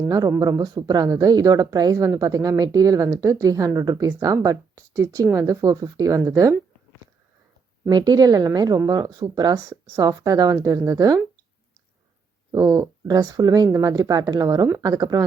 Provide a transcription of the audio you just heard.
ரொம்ப ரொம்ப சூப்பராக இருந்தது. இதோட ப்ரைஸ் வந்து பார்த்திங்கன்னா மெட்டீரியல் வந்துட்டு 300 ருபீஸ் தான். பட் ஸ்டிச்சிங் வந்து 450 வந்தது. மெட்டீரியல் எல்லாமே ரொம்ப சூப்பராக சாஃப்டாக தான் வந்துட்டு இருந்தது. ஸோ ட்ரெஸ் ஃபுல்லுமே இந்த மாதிரி பேட்டர்னில் வரும். அதுக்கப்புறம்.